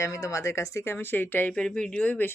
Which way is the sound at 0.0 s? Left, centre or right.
Left.